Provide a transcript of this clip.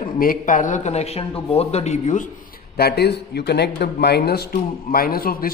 Make parallel connection to both the dBues. That is, you connect the minus to minus of this